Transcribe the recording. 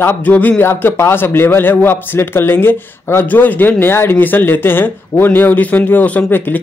आप जो भी आपके पास अवेलेबल है वो आप सिलेक्ट कर लेंगे। अगर जो स्टूडेंट नया एडमिशन लेते हैं वो नए एडमिशन के ऑप्शन पे क्लिक।